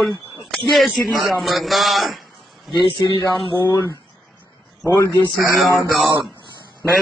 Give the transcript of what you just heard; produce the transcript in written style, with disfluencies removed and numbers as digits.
जय श्री राम, जय श्री राम बोल, बोल जय श्री राम।